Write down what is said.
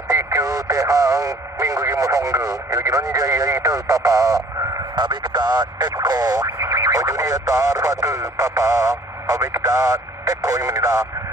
DQ 대한민국의 무송구, 여기는 JA2 Papa Victor Echo, Juliet Alpha 2 Papa Victor Echo입니다.